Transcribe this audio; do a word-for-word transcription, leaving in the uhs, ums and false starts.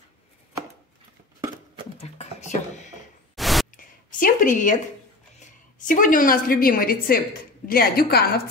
Вот так, все. Всем привет! Сегодня у нас любимый рецепт для дюкановцев.